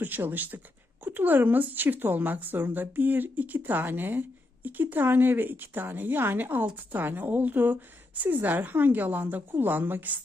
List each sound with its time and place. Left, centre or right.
0.0 s speech: right